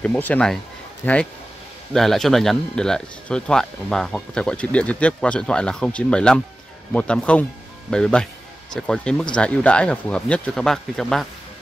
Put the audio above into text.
Cái mẫu xe này thì hãy để lại cho lời nhắn, để lại số điện thoại và hoặc có thể gọi điện trực tiếp qua số điện thoại là 0975 180 777, sẽ có cái mức giá ưu đãi và phù hợp nhất cho các bác khi các bác.